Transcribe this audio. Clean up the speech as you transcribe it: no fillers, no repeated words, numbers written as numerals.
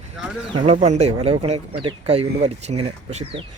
നമ്മളെ പണ്ടേ വല വെക്കണ മറ്റേ കൈ കൊണ്ട് വലിച്ചിങ്ങനെ, പക്ഷെ ഇപ്പോൾ.